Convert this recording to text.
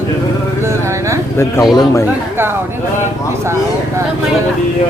เรื่องอะไรนะ เรื่องเก่าเรื่องใหม่ เรื่องเก่านี่ตอนนี้พี่สาว เรื่องใหม่